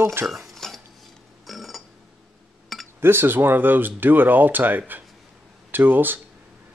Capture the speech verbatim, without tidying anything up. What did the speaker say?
Filter. This is one of those do-it-all type tools.